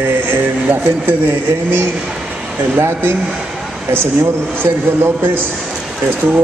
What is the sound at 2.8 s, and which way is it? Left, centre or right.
A woman's voice, right.